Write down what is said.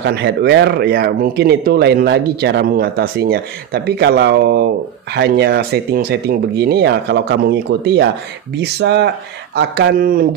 Hardware ya mungkin itu lain lagi cara mengatasinya. Tapi kalau hanya setting-setting begini ya, kalau kamu ngikuti ya bisa akan.